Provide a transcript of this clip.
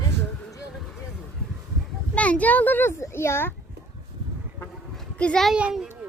Dördüncüyü alabileceğiz mi? Bence alırız ya. Güzel yani.